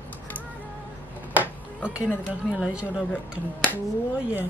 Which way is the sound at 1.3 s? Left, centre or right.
Centre.